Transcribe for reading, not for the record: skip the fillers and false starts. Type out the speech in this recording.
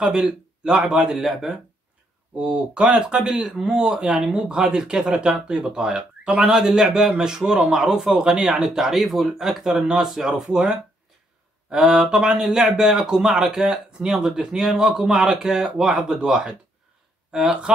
قبل لاعب هذه اللعبة، وكانت قبل مو بهذه الكثرة تعطي بطايق. طبعا هذه اللعبة مشهورة ومعروفة وغنية عن التعريف، والأكثر الناس يعرفوها. طبعا اللعبة اكو معركة 2 ضد 2 واكو معركة 1 ضد 1.